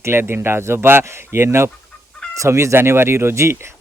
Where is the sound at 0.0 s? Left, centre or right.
Right.